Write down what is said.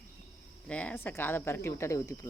லேசாக காதை பரட்டி விட்டாலே ஊற்றி.